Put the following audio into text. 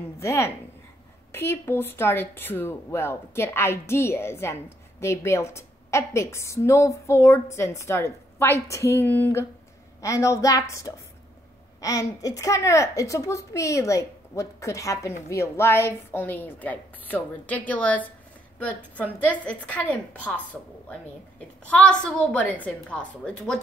And then people started to, well, get ideas, and they built epic snow forts and started fighting and all that stuff. And it's supposed to be like what could happen in real life, only like so ridiculous. But from this, it's kind of impossible. I mean, it's possible, but it's impossible. It's what